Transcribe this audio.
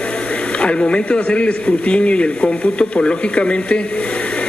Al momento de hacer el escrutinio y el cómputo, pues lógicamente